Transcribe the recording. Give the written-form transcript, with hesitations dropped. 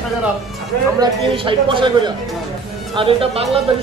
গ্রাম আমরা কিনি 60 পয়সা করে, আর এটা বাংলাদেশ।